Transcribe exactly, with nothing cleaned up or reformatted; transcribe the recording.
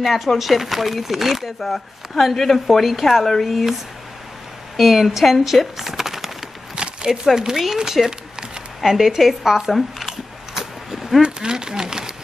Natural chip for you to eat. There's a hundred and forty calories in ten chips. It's a green chip and they taste awesome. Mm-mm-mm.